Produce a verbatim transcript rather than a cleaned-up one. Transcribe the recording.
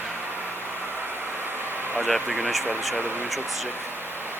Acayip de güneş var dışarıda, bugün çok sıcak.